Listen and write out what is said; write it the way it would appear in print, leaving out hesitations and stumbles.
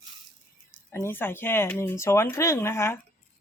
อันนี้ใส่แค่1ช้อนครึ่งนะคะ